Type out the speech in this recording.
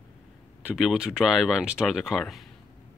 to be able to drive and start the car.